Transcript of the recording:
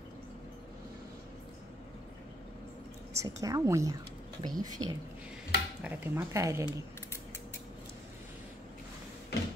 Isso aqui é a unha, bem firme. Agora tem uma pele ali.